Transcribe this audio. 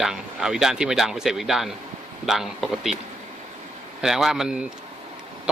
ดัง เอาอีกด้านที่ไม่ดังไปเสียบอีกด้านดังปกติ แสดงว่ามัน